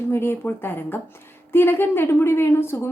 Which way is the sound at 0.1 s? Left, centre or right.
Left.